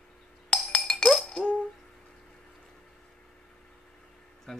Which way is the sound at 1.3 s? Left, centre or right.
Centre.